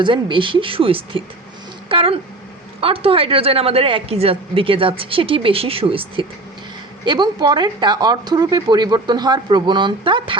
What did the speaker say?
বেশি সুস্থিত, কারণ অর্থ হাইড্রোজেন আমাদের একই দিকে যাচ্ছে, সেটি বেশি সুস্থিত। এবং পরেরটা অর্থরূপে পরিবর্তন হওয়ার প্রবণতা।